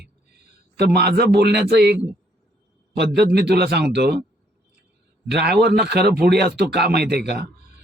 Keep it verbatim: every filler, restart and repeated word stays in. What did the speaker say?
तर माझं बोलण्याचं एक पद्धत मी तुला सांगतो. ड्रायव्हर ना खरं पुढे असतो का माहिती आहे का?